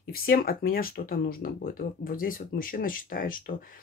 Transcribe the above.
И всем от меня что-то нужно будет. Вот здесь вот мужчина считает, что